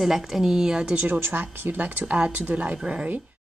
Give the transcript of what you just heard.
Select any digital track you'd like to add to the library.